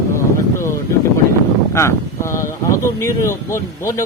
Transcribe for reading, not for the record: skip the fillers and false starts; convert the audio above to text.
ಅಷ್ಟು ಡ್ಯೂಟಿ ಮಾಡಿದ್ದೀನಿ. ಅದು ನೀರು ಬೋರ್.